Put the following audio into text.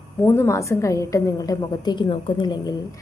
3 മാസം കഴിഞ്ഞിട്ട് നിങ്ങളുടെ മുഖത്തേക്ക് നോക്കുന്നില്ലെങ്കിൽ.